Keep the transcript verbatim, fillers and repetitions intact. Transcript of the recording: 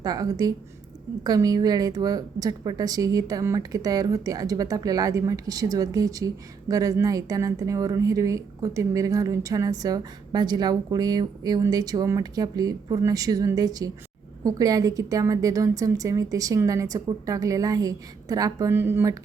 अगदी कमी वेळेत व झटपट अशी ही त मटकी तयार होते. अजिबात आपल्याला आधी मटकी शिजवत घ्यायची गरज नाही. त्यानंतर वरून हिरवी कोथिंबीर घालून छान असं भाजीला उकळी येऊन द्यायची व मटकी आपली पूर्ण शिजून द्यायची. उकळी आली की त्यामध्ये दोन चमचे मी ते शेंगदाण्याचं कूट टाकलेलं आहे. तर आपण मटकी.